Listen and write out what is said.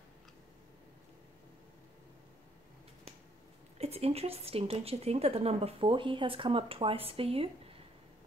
It's interesting, don't you think, that the number 4 here has come up twice for you?